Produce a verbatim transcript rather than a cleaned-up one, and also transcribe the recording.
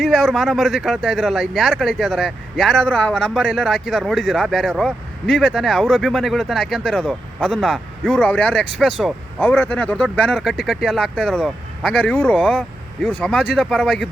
ನೀವೇ ಅವ್ರ ಮಾನ ಮರ್ಯಾದೆ ಕಳ್ತಾ ಇದ್ದೀರಲ್ಲ, ಇನ್ಯಾರು ಕಳೀತಾ ಇದ್ದಾರೆ? ಯಾರಾದರೂ ಆ ನಂಬರ್ ಎಲ್ಲಾರು ಹಾಕಿದಾರೆ ನೋಡಿದ್ದೀರಾ ಬೇರೆಯವರು? ನೀವೇ ತಾನೇ ಅವ್ರ ಅಭಿಮಾನಿಗಳು ತಾನೇ ಹಾಕ್ಯಂತ ಇರೋದು ಅದನ್ನು. ಇವರು ಅವ್ರು ಯಾರು ಎಕ್ಸ್ಪ್ರೆಸ್ಸು ಅವರ ತಾನೇ ದೊಡ್ಡ ದೊಡ್ಡ ಬ್ಯಾನರ್ ಕಟ್ಟಿ ಕಟ್ಟಿ ಎಲ್ಲ ಹಾಕ್ತಾ ಇರೋದು. ಹಂಗಾರೆ ಇವರು ಇವರು ಸಮಾಜದ ಪರವಾಗಿ.